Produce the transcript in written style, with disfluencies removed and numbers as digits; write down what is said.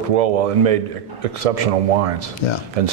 Well and made exceptional wines. Yeah. And